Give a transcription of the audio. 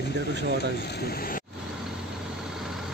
ندير كلشي.